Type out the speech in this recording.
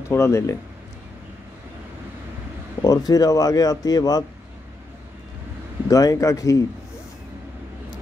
थोड़ा ले लें। और फिर अब आगे आती है बात गाय का घी।